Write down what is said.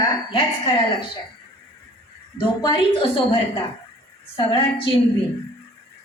ह्याच खरा लक्षात. दोपारीच असो भरता सगळा चिनबिन.